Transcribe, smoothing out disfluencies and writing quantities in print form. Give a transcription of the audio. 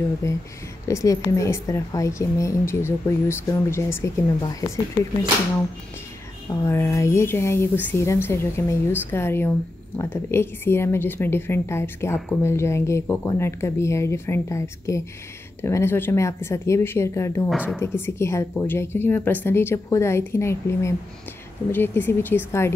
हो गए। तो इसलिए फिर मैं इस तरफ आई कि मैं इन चीज़ों को यूज़ करूँ बजाय इसके कि मैं बाहर से ट्रीटमेंट्स करवाऊँ। और ये जो है ये कुछ सीरम्स है जो कि मैं यूज़ कर रही हूँ। मतलब एक ही सीरम है जिसमें डिफरेंट टाइप्स के आपको मिल जाएंगे, कोकोनट का भी है, डिफरेंट टाइप्स के। तो मैंने सोचा मैं आपके साथ ये भी शेयर कर दूँ, हो सकता है किसी की हेल्प हो जाए, क्योंकि मैं पर्सनली जब खुद आई थी ना इटली में तो मुझे किसी भी चीज़ का आइडिया।